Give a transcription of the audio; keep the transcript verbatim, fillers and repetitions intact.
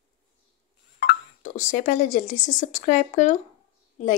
तो उससे पहले जल्दी से सब्सक्राइब करो, लाइक।